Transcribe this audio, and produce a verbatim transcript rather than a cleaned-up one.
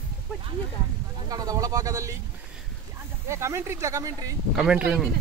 ಅಂಕಣದ ಒಳಭಾಗದಲ್ಲಿ ಏ ಕಮೆಂಟ್ರಿ ಇದ್ದ ಕಮೆಂಟ್ರಿ ಕಮೆಂಟ್ರಿ.